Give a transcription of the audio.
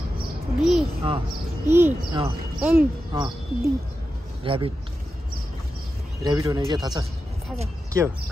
B E N D. Rabbit. Rabbit भनेको के थाहा छ? थाहा छ। के हो?